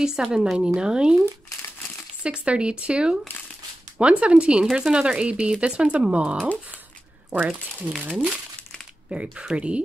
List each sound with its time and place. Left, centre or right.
0.0 s a woman's voice: centre
2.2 s speech: right
7.3 s speech: right
9.1 s speech: right